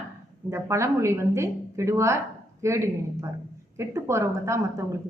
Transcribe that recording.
இந்த பழமொழி வந்து கெடுவார் கேடு நினைப்பார். கெட்டு போகிறவங்க தான் மற்றவங்களுக்கு.